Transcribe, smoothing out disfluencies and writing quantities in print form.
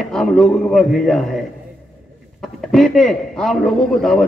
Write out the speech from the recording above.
आप लोगों के पास भेजा है, नबी ने आप लोगों को दावत।